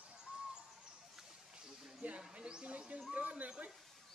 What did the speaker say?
យ៉ាអញជើងច្រើនណាស់។